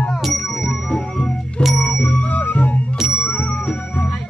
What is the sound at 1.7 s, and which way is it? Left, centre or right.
Music, left.